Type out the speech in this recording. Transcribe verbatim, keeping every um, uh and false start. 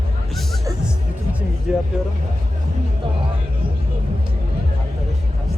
YouTube için video yapıyorum da. Tamam. Arkadaşım kaç